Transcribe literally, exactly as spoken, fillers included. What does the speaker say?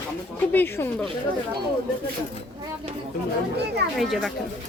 খুবই সুন্দর। এই যে দেখেন।